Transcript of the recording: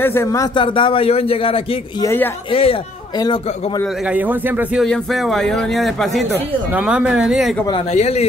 Veces más tardaba yo en llegar aquí y ella, como el callejón siempre ha sido bien feo, yo venía despacito. Nomás me venía y como la Nayeli.